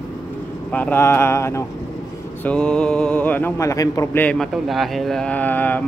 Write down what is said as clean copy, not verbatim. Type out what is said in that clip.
Para ano. So ano, malaking problema to dahil